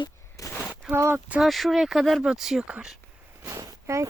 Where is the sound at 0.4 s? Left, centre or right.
Left.